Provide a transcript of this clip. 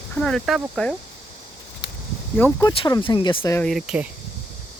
하나를 따볼까요? 연꽃처럼 생겼어요. 이렇게.